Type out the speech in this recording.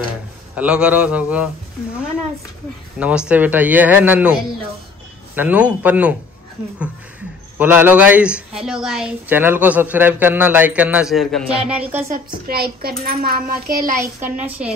Hello करो सबको। मामा नमस्ते। नमस्ते बेटा, ये है नन्नू। हेलो। नन्नू पन्नू। बोला hello guys. Hello guys. Channel को सब्सक्राइब करना, लाइक करना, शेयर करना। चैनल को सब्सक्राइब करना, मामा के लाइक करना, शेयर।